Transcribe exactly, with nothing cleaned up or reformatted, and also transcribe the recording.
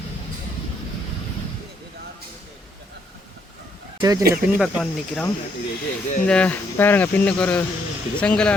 சர்ச்சின் பின்பக்கம் வந்து நிற்கிறோம். இந்த பாருங்க, பின்னுக்கு ஒரு செங்கலால்.